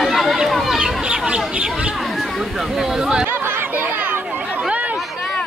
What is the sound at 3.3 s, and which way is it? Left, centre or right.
Chatter, right.